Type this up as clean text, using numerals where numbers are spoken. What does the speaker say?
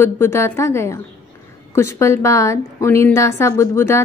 बुदबुदाता गया। कुछ पल बाद उनिंदा सा बुदबुदा।